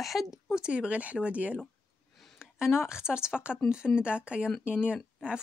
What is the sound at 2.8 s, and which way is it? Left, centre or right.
Speech, centre.